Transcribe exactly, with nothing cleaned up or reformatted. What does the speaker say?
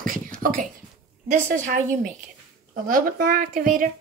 Okay, okay, this is how you make it. A little bit more activator.